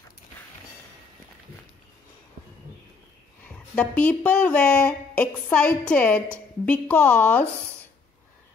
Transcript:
The people were excited because.